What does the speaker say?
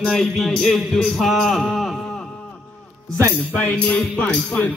نبی ییٚتیُک حال۔ زَنہِ بَنے پنچ۔